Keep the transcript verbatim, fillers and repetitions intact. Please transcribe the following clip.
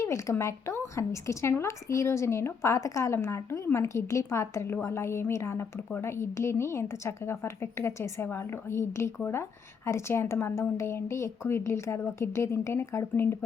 Welcome back to Hanvi's Kitchen and Vlogs. ఈరోజు నేను పాతకాలం నాటు మనకి ఇడ్లీ పాత్రలు అలా ఏమీ రానప్పుడు కూడా ఇడ్లీని ఎంత చక్కగా పర్ఫెక్ట్గా చేసేవాళ్ళు. ఈ ఇడ్లీ కూడా అరిచేంత మందం ఉండేయండి. ఎక్కువ ఇడ్లీలు కాదు, ఒక ఇడ్లీ తింటేనే కడుపు నిండిపోయి.